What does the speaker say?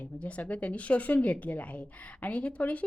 म्हणजे सगळं त्यांनी शोषून घेतलेलं आहे आणि हे थोडीशी.